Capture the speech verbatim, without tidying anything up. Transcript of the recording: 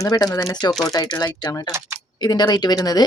പെട്ടെന്ന് തന്നെ stock out ആയിട്ടുള്ള ഐറ്റമാണ് കേട്ടോ. ഇതിന്റെ റേറ്റ് വരുന്നത്.